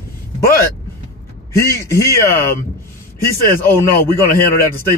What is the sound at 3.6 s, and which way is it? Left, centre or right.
Speech, centre.